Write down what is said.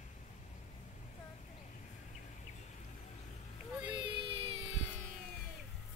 Son tres. ¡Uy!